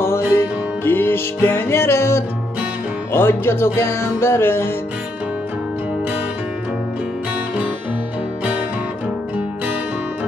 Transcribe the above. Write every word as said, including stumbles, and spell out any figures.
Kis kenyeret adjatok, emberek!